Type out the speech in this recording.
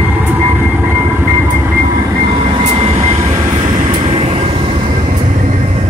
(no speech)